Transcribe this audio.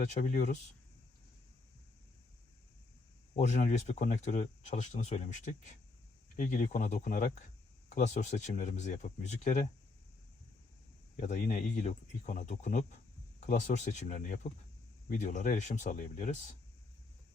Açabiliyoruz. Orijinal USB konnektörü çalıştığını söylemiştik. İlgili ikona dokunarak klasör seçimlerimizi yapıp müziklere ya da yine ilgili ikona dokunup klasör seçimlerini yapıp videolara erişim sağlayabiliriz.